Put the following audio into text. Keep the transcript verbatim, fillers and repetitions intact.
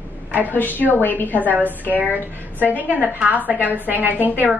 I pushed you away because I was scared. So I think in the past, like I was saying, I think they were